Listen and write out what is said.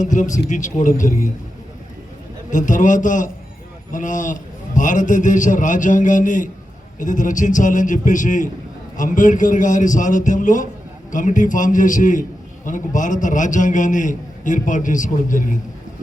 స్వాతంత్రం సిద్ధించుకోవడం జరిగింది. దాని తర్వాత మన భారతదేశ రాజ్యాంగాన్ని ఏదైతే రచించాలని చెప్పేసి అంబేద్కర్ గారి సారథ్యంలో కమిటీ ఫామ్ చేసి మనకు భారత రాజ్యాంగాన్ని ఏర్పాటు చేసుకోవడం జరిగింది.